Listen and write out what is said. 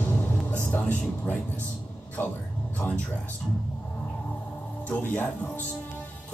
Astonishing brightness, color, contrast. Dolby Atmos.